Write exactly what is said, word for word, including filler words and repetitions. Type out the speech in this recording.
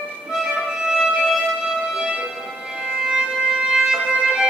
(no speech)